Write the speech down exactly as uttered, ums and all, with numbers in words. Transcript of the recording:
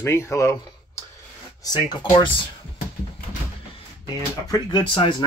Me, hello. Sink, of course. And a pretty good size.